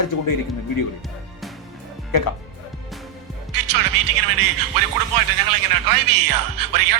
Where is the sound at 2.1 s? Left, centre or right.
Left.